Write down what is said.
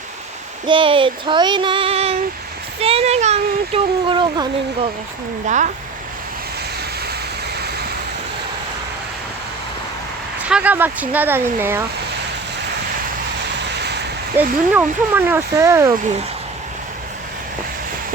네, 저희는 세느강 쪽으로 가는 것 같습니다. 차가 막 지나다니네요. 네, 눈이 엄청 많이 왔어요, 여기.